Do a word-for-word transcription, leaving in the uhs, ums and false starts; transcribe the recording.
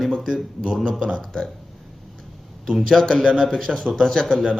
मग ते धोरणं पण आखतायत. तुमच्या कल्याणापेक्षा स्वतःच्या कल्याणा.